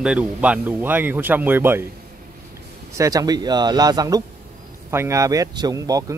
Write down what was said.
Đầy đủ bản đủ 2017. Xe trang bị la răng đúc, phanh ABS chống bó cứng.